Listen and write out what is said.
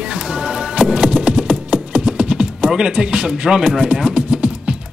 All right, we're gonna take you some drumming right now.